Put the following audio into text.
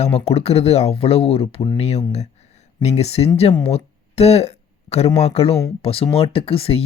நாம் கொடுக்கறது அவ்வளவு ஒரு புண்ணியங்க. நீங்கள் செஞ்ச மொத்த கருமாக்களும் பசுமாட்டுக்கு செய்ய.